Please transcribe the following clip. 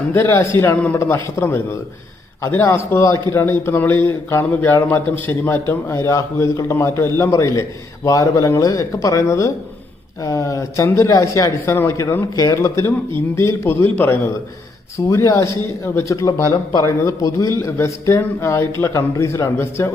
ചന്ദ്രരാശിയിലാണ് നമ്മുടെ നക്ഷത്രം വരുന്നത്. അതിനെ ആസ്പദമാക്കിയിട്ടാണ് ഇപ്പം നമ്മൾ ഈ കാണുന്ന വ്യാഴമാറ്റം, ശനിമാറ്റം, രാഹുകേതുക്കളുടെ മാറ്റം എല്ലാം പറയില്ലേ, വാരഫലങ്ങൾ ഒക്കെ പറയുന്നത് ചന്ദ്രരാശിയെ അടിസ്ഥാനമാക്കിയിട്ടാണ് കേരളത്തിലും ഇന്ത്യയിൽ പൊതുവിൽ പറയുന്നത്. സൂര്യരാശി വെച്ചിട്ടുള്ള ഫലം പറയുന്നത് പൊതുവിൽ വെസ്റ്റേൺ ആയിട്ടുള്ള കൺട്രീസിലാണ്.